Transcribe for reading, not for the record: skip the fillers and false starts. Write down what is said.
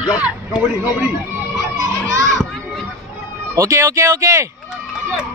Nobody, nobody. Okay.